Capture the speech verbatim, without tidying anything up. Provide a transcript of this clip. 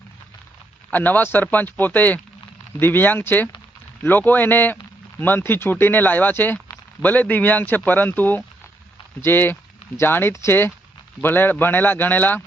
આ નવા સરપંચ પોતે દિવ્યાંગ છે. લોકો એને મનથી ચૂંટીને લાવ્યા છે. ભલે દિવ્યાંગ છે, પરંતુ જે જાણીત છે, ભલે ભણેલા ગણેલા.